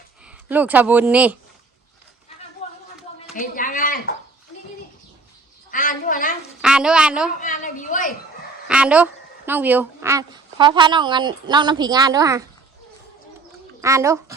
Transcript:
ลูกสะบุญนี่ เฮ็ดยังไง อ่านด้วยนะ อ่านดู อ่านดู อ่านเลยบิวเอ้ย อ่านดู น้องวิว อ่าน พอน้องอัน น้องน้ำผิงอ่านดูฮะ อ่านดู